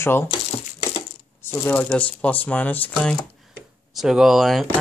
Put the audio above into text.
So it'll be like this plus minus thing. So we go along.